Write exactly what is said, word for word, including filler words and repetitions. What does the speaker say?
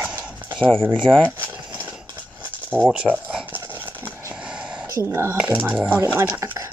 So here we go. Water. Kingler, I'll get my, I'll get my pack.